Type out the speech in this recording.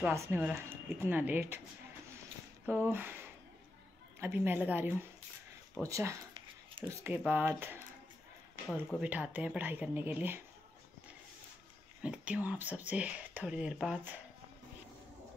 विश्वास नहीं हो रहा इतना लेट। तो अभी मैं लगा रही हूँ पोछा, फिर उसके बाद हॉल को बिठाते हैं पढ़ाई करने के लिए। मिलती हूँ आप सबसे थोड़ी देर बाद।